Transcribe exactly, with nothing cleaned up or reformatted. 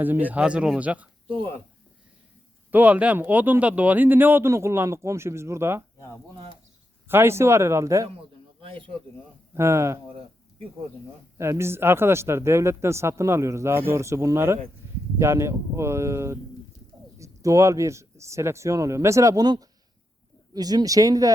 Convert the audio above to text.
Hazır olacak. Doğal. Doğal değil mi? Odun da doğal. Şimdi ne odunu kullandık komşu biz burada? Ya buna Kayısı var herhalde. Çam odunu, kayısı odunu, He. sonra yük odunu. E, biz arkadaşlar devletten satın alıyoruz daha doğrusu bunları. Evet. Yani e, doğal bir seleksiyon oluyor. Mesela bunun üzüm şeyini de.